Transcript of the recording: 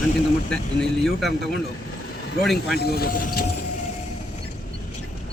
ಅಂತಿಂತ ಮುಟ್ಟೆ. ಇನ್ನು ಇಲ್ಲಿ U turn ತಗೊಂಡು ಲೋಡಿಂಗ್ ಪಾಯಿಂಟ್ಗೆ ಹೋಗ್ಬೇಕು.